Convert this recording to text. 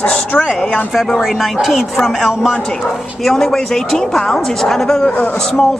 A stray on February 19th from El Monte. He only weighs 18 pounds. He's kind of a small